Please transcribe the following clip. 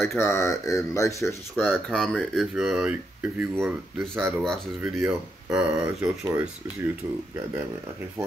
Icon and like, share, subscribe, comment if you want to decide to watch this video. It's your choice. It's YouTube. God damn it. I can't force.